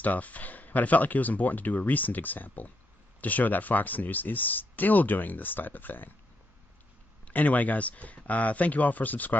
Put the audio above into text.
Stuff, but I felt like it was important to do a recent example to show that Fox News is still doing this type of thing. Anyway, guys, thank you all for subscribing.